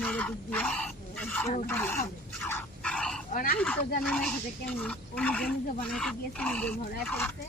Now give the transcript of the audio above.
দিক দিয়ে। আর আমি তো জানি না সেটা কেমন, ও নিজে নিজে বানাইতে গিয়েছে, নিজে ভরায় ফেলছে।